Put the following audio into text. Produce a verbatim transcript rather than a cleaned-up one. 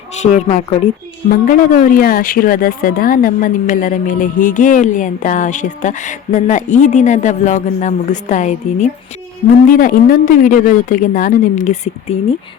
Share ಮಾಡ್ಕೊಳ್ಳಿ. ಮಂಗಳಗೌರಿಯ ಆಶೀರ್ವಾದ ಸದಾ ನಮ್ಮ ನಿಮ್ಮೆಲ್ಲರ ಮೇಲೆ ಹೀಗೇ ಇರಲಿ ಅಂತ ಆಶಿಸ್ತಾ ನನ್ನ ಈ ದಿನದ ವ್ಲಾಗನ್ನು ಮುಗಿಸ್ತಾ ಇದ್ದೀನಿ. ಮುಂದಿನ ಇನ್ನೊಂದು ವಿಡಿಯೋದ ಜೊತೆಗೆ ನಾನು ನಿಮಗೆ ಸಿಗ್ತೀನಿ.